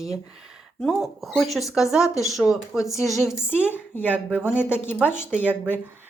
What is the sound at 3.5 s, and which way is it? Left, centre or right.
Speech, right.